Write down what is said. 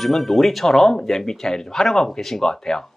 요즘은 놀이처럼 MBTI를 좀 활용하고 계신 것 같아요.